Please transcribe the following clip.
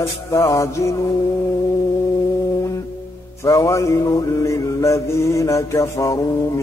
يَسْتَعْجِلُونَ. فَوَيْلٌ لِّلَّذِينَ كَفَرُوا.